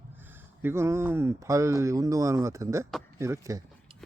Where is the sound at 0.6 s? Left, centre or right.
Centre.